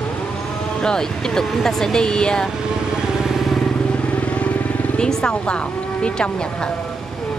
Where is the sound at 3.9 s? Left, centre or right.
Left.